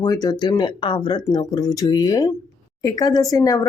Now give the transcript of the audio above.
હોય તો તેમને આ વ્રત ન કરવું જોઈએ. એકાદશીના વ્રત.